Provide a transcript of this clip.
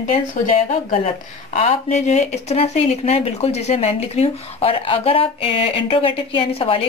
Sentence हो जाएगा गलत। आपने जो है इस तरह से ही लिखना है बिल्कुल जैसे मैं लिख रही हूँ। और अगर आप इंट्रोगेटिव की यानी सवालिया।